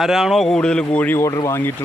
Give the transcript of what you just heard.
ആരാണോ കൂടുതൽ കോഴി ഓർഡർ വാങ്ങിയിട്ടുള്ളത്.